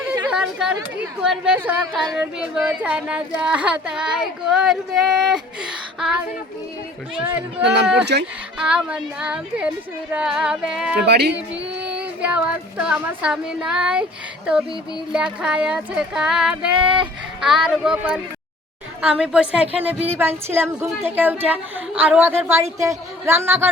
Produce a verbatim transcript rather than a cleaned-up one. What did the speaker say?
সরকার কি করবে? সরকারের বিবেচনা যা তাই করবে। আমি কি করব? আপনার নাম পরিচয়? আমার নাম ফেনসুরা। আপনার বাড়ি? বিবি ব্যবস্থা, আমার স্বামী নাই তো বিবি লেখাই আছে কার্ডে আর গোপাল। আমি বসে এখানে বিড়ি বানছিলাম ঘুম থেকে উঠে, আর ওদের বাড়িতে রান্না।